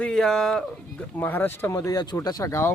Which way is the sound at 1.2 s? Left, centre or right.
Left.